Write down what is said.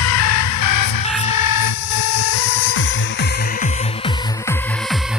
(no speech)